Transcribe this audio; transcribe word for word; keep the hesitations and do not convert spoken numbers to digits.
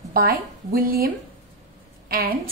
By William and